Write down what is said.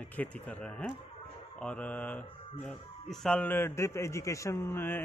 खेती कर रहे हैं और इस साल ड्रिप एजुकेशन।